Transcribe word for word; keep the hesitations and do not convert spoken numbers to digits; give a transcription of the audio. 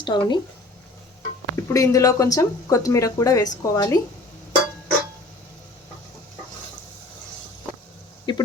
స్టవ్ని. ఇప్పుడు ఇందులో కొంచెం కొత్తిమీర కూడా వేసుకోవాలి. ఇప్పుడు.